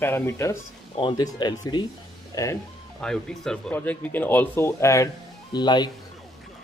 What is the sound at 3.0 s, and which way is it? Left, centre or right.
Speech, centre.